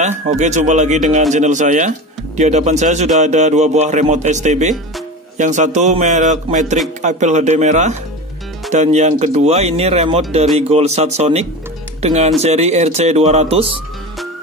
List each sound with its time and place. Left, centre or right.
0.2 s speech: right